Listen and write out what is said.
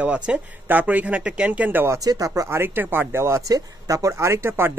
দেওয়া আছে, তারপর এখানে একটা can can দেওয়া আছে, তারপর আরেকটা পার্ট দেওয়া আছে, তারপর আরেকটা পার্ট।